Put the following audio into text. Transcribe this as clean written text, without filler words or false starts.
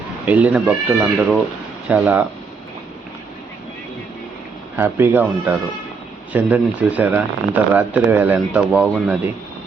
వెళ్ళిన భక్తులందరూ చాలా హ్యాపీగా ఉంటారు. చంద్రుడిని చూసారా, ఇంత రాత్రి వేళ ఎంత బాగున్నది.